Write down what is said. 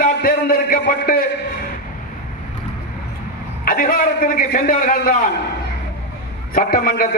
தேர்ந்தெடுக்கப்பட்டு அதிகாரத்திற்கு சென்றவர்கள் தான் சட்டமன்றத்தில்.